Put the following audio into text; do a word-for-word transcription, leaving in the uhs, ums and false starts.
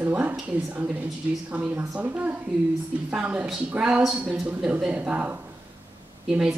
Going to work is I'm going to introduce Carmina Masoliver, who's the founder of She Growls. She's going to talk a little bit about the amazing